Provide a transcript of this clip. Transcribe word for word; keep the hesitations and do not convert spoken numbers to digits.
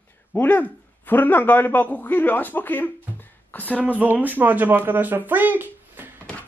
Buğlem, fırından galiba koku geliyor. Aç bakayım. Kısırımız olmuş mu acaba arkadaşlar? Fink.